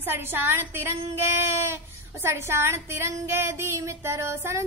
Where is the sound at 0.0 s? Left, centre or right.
Right.